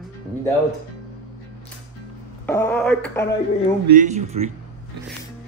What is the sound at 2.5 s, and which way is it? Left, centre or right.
Speech, centre.